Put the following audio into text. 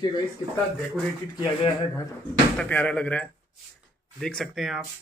देखिए गाइस कितना डेकोरेटेड किया गया है घर, कितना प्यारा लग रहा है, देख सकते हैं आप।